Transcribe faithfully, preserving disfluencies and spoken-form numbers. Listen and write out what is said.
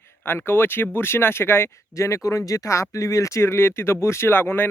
आणि कवच ही बुरशीनाशक आहे, जेणेकरून जिथं आपली वेल चिरली आहे तिथं बुरशी लागू नये.